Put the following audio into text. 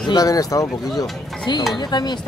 Yo también he estado un poquillo. Sí, yo también.